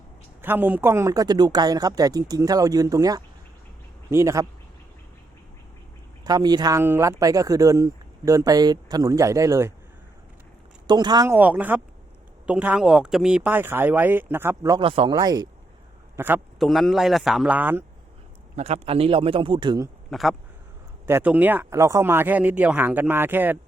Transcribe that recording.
ถ้ามุมกล้องมันก็จะดูไกลนะครับ แต่จริง ๆ ถ้าเรายืนตรงเนี้ย นี่นะครับ ถ้ามีทางลัดไปก็คือเดินเดินไปถนนใหญ่ได้เลย ตรงทางออกนะครับ ตรงทางออกจะมีป้ายขายไว้นะครับ ล็อกละ2ไร่ นะครับ ตรงนั้นไร่ละ3 ล้าน นะครับ อันนี้เราไม่ต้องพูดถึงนะครับ แต่ตรงเนี้ยเราเข้ามาแค่นิดเดียวห่างกันมาแค่